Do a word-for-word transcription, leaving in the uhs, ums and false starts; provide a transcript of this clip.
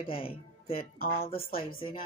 Day that all the slaves in the